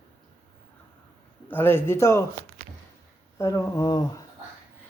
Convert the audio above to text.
Alis dito. Ano, oh.